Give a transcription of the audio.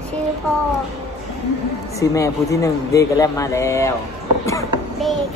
ຊື່ພໍ່. ຊື່ແມ່ຜູ້ທີໜຶ່ງ ເດກະແລັມມາແລ້ວ. ເດ.